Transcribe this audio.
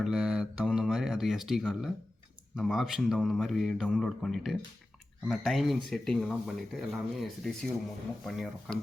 தகுந்த மாதிரி அது எஸ்டி கார்டில் நம்ம ஆப்ஷன் தகுந்த மாதிரி டவுன்லோட் பண்ணிவிட்டு அந்த டைமிங் செட்டிங்கெல்லாம் பண்ணிவிட்டு எல்லாமே ரிசீவர் மூலமாக பண்ணிடுறோம்.